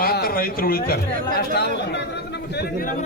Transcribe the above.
ಮಾತ್ರ ರೈತರು ಉಳಿತಾರೆ.